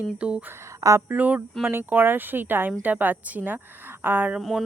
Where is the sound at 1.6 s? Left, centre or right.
Right.